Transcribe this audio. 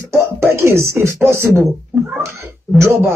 Perkins, if possible, drop.